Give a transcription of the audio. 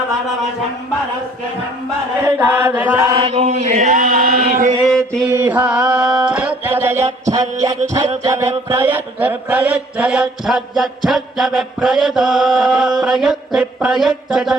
శంబరస్య శంబరేకాదశాగుం. ప్రయచ్చ ప్రయచ్చ ప్రయత్ ప్రయచ్చ.